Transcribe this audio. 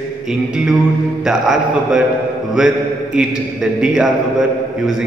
Include the alphabet with it, the D alphabet, using.